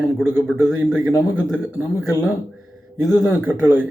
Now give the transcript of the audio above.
கொடுக்கப்பட்டது. இன்றைக்கு நமக்கெல்லாம் இதுதான் கட்டளை.